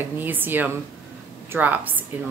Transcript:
Magnesium drops in